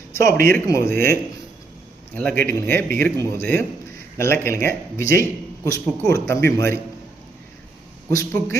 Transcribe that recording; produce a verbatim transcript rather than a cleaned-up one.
So அப்படி இருக்கும்போது நல்லா கேட்டுக்கணுங்க. இப்படி இருக்கும்போது நல்லா கேளுங்க, விஜய் குஷ்புக்கு ஒரு தம்பி மாதிரி. குஷ்புக்கு.